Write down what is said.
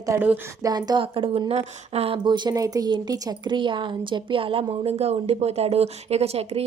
దాంతో అక్కడ ఉన్న భూషణ్ అయితే ఏంటి చక్రియా అని చెప్పి అలా మౌనంగా ఉండిపోతాడు. ఇక చక్రి.